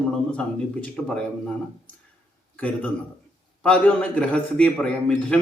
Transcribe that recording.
നമ്മളൊന്ന് സമന്വയിപ്പിച്ചിട്ട് പറയാമെന്നാണ് കരുതുന്നത്. അപ്പോൾ ആദ്യം ഒന്ന് ഗ്രഹസ്ഥിതിയെ പറയാം. മിഥുനം.